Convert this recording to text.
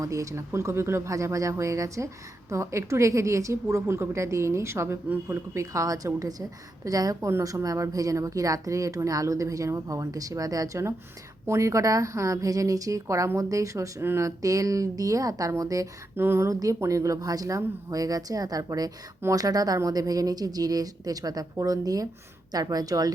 দিয়েছিলাম। ফুলকপিগুলো ভাজা ভাজা হয়ে গেছে, তো একটু রেখে দিয়েছি, পুরো ফুলকপিটা দিইনি, সবে ফুলকপি খাওয়া হচ্ছে উঠেছে। তো যাই হোক, অন্য সময় আবার ভেজে নেবো, কি রাত্রে একটুখানি আলু দিয়ে ভেজে নেবো ভগবানকে সেবা দেওয়ার জন্য। পনির কটা ভেজে নিয়েছি, কড়ার মধ্যেই তেল দিয়ে আর তার মধ্যে নুন হলুদ দিয়ে পনিরগুলো ভাজলাম, হয়ে গেছে। আর তারপরে মশলাটা তার মধ্যে ভেজে নিয়েছি, জিরে তেজপাতা ফোড়ন দিয়ে, তারপরে জল।